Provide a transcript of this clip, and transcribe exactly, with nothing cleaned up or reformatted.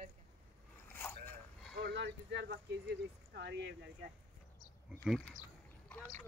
Oralar güzel bak, geziyor eski tarihi evler, gel. Bakın.